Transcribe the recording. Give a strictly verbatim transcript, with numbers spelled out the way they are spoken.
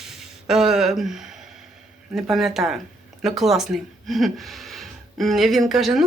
Е, не пам'ятаю. Ну, класний. Він каже: ну.